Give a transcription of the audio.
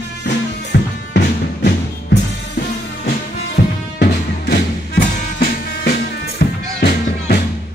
(no speech)